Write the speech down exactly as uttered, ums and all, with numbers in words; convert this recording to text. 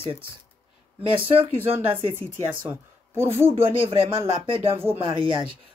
Mais ceux qui sont dans cette situation, pour vous donner vraiment la paix dans vos mariages.